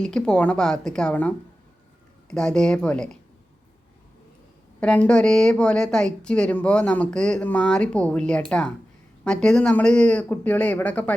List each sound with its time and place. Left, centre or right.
0.0 s a woman's voice: centre
2.3 s a woman's voice: centre
4.8 s a woman's voice: centre